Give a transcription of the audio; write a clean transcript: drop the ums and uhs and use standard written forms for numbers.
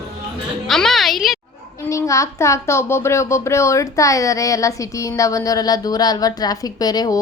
ಅಮ್ಮ, ಇಲ್ಲೇ. ಈವ್ನಿಂಗ್ ಆಗ್ತಾ ಆಗ್ತಾ ಒಬ್ಬೊಬ್ಬರೇ ಒಬ್ಬೊಬ್ಬರೇ ಹೊರಡ್ತಾ ಇದ್ದಾರೆ ಎಲ್ಲ. ಸಿಟಿಯಿಂದ ಬಂದವರೆಲ್ಲ ದೂರ ಅಲ್ವಾ, ಟ್ರಾಫಿಕ್ ಬೇರೆ.